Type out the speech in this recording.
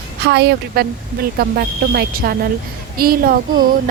Hi everyone, welcome back to my channel. ಈ ಲಾಗು.